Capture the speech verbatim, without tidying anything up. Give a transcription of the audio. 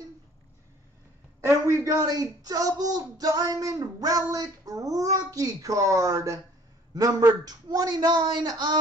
And we've got a double diamond relic rookie card, number twenty-nine of